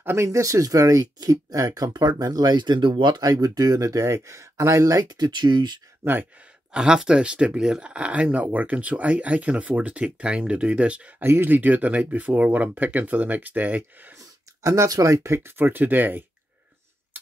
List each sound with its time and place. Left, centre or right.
0.0 s speech: right
0.3 s speech: right
3.3 s speech: right
5.0 s speech: right
6.0 s speech: right
6.7 s speech: centre
11.2 s speech: right
14.1 s speech: right